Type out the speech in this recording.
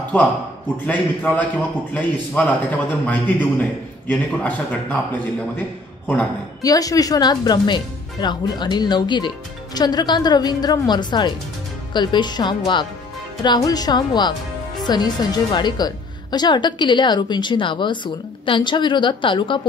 अथवा कुठल्याही मित्राला किंवा कुठल्याही इसमाला त्याच्याबद्दल माहिती देऊ नये, जेणेकरून अशा घटना आपल्या जिल्ह्यामध्ये होणार नाही. यश विश्वनाथ ब्रह्मे, राहुल अनिल नवगिरे, चंद्रकांत रवींद्र मरसाळे, कल्पेश श्याम वाघ, राहुल श्याम वाघ, सनी संजय वाडेकर अशा अटक केलेल्या आरोपींची नावं असून त्यांच्या विरोधात तालुका.